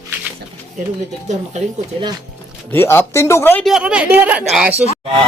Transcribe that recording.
Pero dito makalingkod sila. Di up tindog ra di ra di ra. Asus.